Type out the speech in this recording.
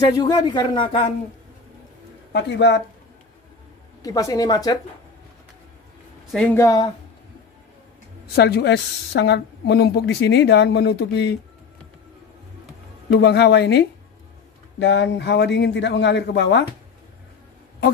Bisa juga dikarenakan akibat kipas ini macet sehingga salju es sangat menumpuk di sini dan menutupi lubang hawa ini dan hawa dingin tidak mengalir ke bawah.